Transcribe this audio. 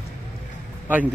Ay, hindi.